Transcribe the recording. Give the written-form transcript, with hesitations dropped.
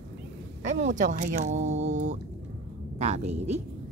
はい、ももちゃんおはよう。食べり。